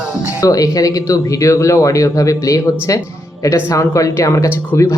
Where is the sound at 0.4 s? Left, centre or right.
Left.